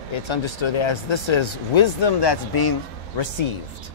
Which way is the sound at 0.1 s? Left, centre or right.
Left.